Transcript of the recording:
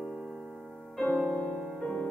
(no speech)